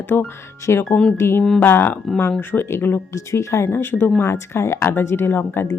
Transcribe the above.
তো সেরকম ডিম বা মাংস এগুলো কিছুই খায় না, শুধু মাছ খায় আদা জিরে লঙ্কা দিয়ে।